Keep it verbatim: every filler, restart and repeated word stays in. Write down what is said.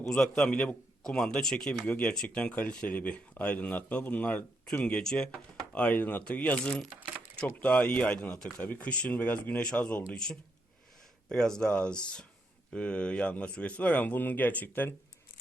Uzaktan bile bu kumanda çekebiliyor. Gerçekten kaliteli bir aydınlatma. Bunlar tüm gece aydınlatır. Yazın çok daha iyi aydınlatır tabii. Kışın biraz güneş az olduğu için biraz daha az e, yanma süresi var ama bunun gerçekten